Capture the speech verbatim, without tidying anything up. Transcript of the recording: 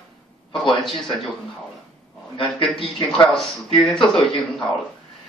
他果然精神就很好了。你看，跟第一天快要死，第二天这时候已经很好了。